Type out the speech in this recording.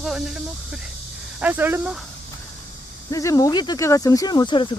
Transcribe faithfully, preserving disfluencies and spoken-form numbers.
얼른 먹어, 그래. 알았어, 얼른 먹어. 너 지금 목이 뜯겨가 정신을 못 차려서.